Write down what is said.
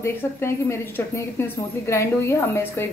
देख सकते हैं कि मेरी जो चटनी कितनी स्मूथली ग्राइंड हुई है। अब मैं इसको एक